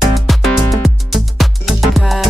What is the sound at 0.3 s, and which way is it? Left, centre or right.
Music, centre.